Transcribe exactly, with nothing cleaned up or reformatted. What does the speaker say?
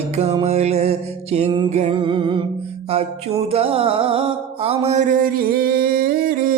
கமல செங்கண் அச்சுதா அமரரேரே.